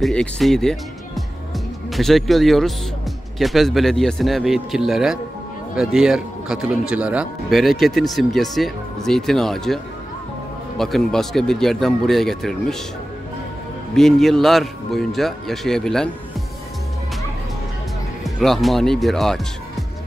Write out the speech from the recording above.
Bir eksiğiydi. Teşekkür ediyoruz Kepez Belediyesi'ne ve yetkililere ve diğer katılımcılara. Bereketin simgesi zeytin ağacı. Bakın başka bir yerden buraya getirilmiş. Bin yıllar boyunca yaşayabilen rahmani bir ağaç.